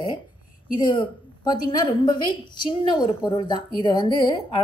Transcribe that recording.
இது பார்த்திங்கன்னா ரொம்பவே சின்ன ஒரு பொருள் தான். இதை வந்து